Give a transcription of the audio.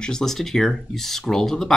Is listed here. You scroll to the